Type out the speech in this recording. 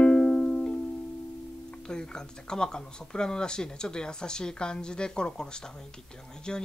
という感じで、カマカのソプラノらしいね、ちょっと優しい感じでコロコロした雰囲気っていうのが非常に。